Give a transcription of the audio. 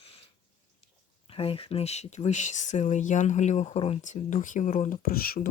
Хай їх нищать вищі сили, янголів-охоронців, духів роду. Прошу.